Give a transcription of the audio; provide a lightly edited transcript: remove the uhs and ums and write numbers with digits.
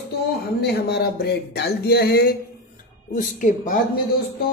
दोस्तों हमने हमारा ब्रेड डाल दिया है। उसके बाद में दोस्तों।